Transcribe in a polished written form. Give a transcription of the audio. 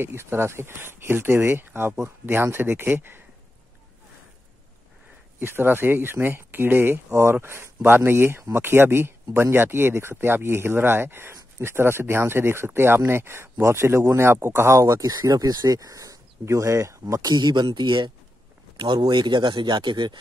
इस तरह से हिलते हुए आप ध्यान से देखें, इस तरह से इसमें कीड़े और बाद में ये मक्खियाँ भी बन जाती है। ये देख सकते हैं आप, ये हिल रहा है। इस तरह से ध्यान से देख सकते हैं। आपने बहुत से लोगों ने आपको कहा होगा कि सिर्फ इससे जो है मक्खी ही बनती है और वो एक जगह से जाके फिर।